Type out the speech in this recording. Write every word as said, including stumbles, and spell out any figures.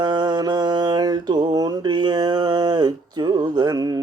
நாள் தோன்றிய அச்சுதன்.